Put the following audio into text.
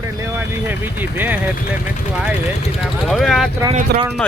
લેવાની છે બીજી ભેંસ, એટલે મેં કીધું આ વેચી નાખું. હવે આ ત્રણે ત્રણનો.